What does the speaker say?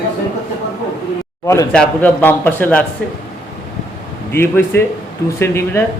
বলেন। চাকুটা বাম পাশে লাগছে, ডিপ হয়েছে 2 সেন্টিমিটার।